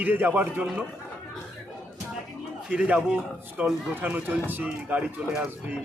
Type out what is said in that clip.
ফিরে যাবার জন্য, ফিরে যাব, স্টল গোছানো চলছে, গাড়ি চলে আসবে।